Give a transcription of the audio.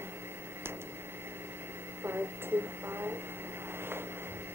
525.